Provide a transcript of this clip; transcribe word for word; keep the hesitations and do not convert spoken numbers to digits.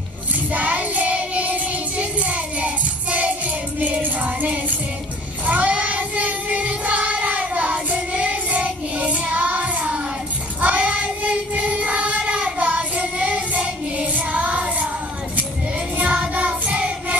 Güzellerin içinde de sevdiğim bir tanesi. O yar zülfünü tarar da gönül zengini arar. O yar zülfünü tarar da gönül zengini arar. Dünyada sevmek.